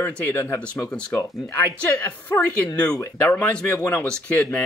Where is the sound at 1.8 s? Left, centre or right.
Left.